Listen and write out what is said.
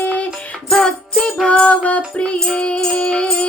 ಭಕ್ತಿ ಭಾವ ಪ್ರಿಯೇ.